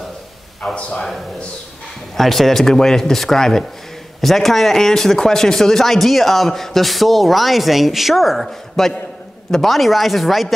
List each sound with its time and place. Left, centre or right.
0.7 s a man's voice: left
2.1 s speech: centre